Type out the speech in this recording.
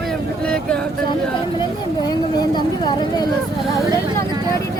என் பிள்ளைய காணோம். சனிக்கிழமையிலேருந்து என் தம்பி வரவே இல்லை சார். அதுலேருந்து நாங்கள் தேடிட்டு.